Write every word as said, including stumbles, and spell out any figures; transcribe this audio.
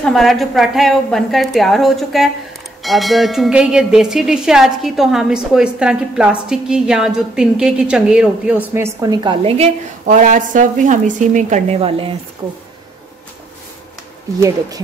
हमारा जो पराठा है वो बनकर तैयार हो चुका है। अब चूंकि ये देसी डिश है आज की, तो हम इसको इस तरह की प्लास्टिक की या जो तिनके की चंगेर होती है उसमें इसको निकालेंगे और आज सर्व भी हम इसी में करने वाले हैं इसको। ये देखें।